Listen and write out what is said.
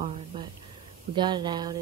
Hard, but we got it out.